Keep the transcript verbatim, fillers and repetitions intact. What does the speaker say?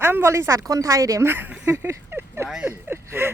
อ้ำบริษัทคนไทยเดี๋ยว ไม่พูด